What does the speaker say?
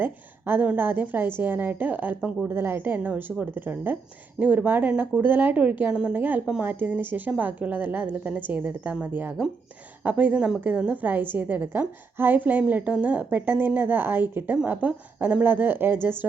അതുകൊണ്ട് ആദ്യം ഫ്രൈ ചെയ്യാനായിട്ട് അല്പം കൂടുതലായിട്ട് എണ്ണ ഒഴിച്ച് കൊടുത്തിട്ടുണ്ട്. ഇനി ഒരുപാട് എണ്ണ കൂടുതലായിട്ട് ഒഴിക്കുകയാണെന്നുണ്ടെങ്കിൽ അല്പം മാറ്റിയതിന് ശേഷം ബാക്കിയുള്ളതെല്ലാം അതിൽ തന്നെ ചെയ്തെടുത്താൽ മതിയാകും. അപ്പോൾ ഇത് നമുക്കിതൊന്ന് ഫ്രൈ ചെയ്തെടുക്കാം. ഹൈ ഫ്ലെയിമിലിട്ടൊന്ന് പെട്ടെന്ന് തന്നെ അത് ആയി കിട്ടും. അപ്പോൾ നമ്മളത് ജസ്റ്റ്